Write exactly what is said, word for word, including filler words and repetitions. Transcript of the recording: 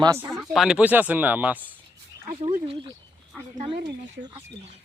মাছ পানি পয়সা আছে না মাছ?